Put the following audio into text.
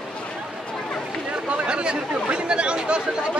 Film आउने दर्शकलाई।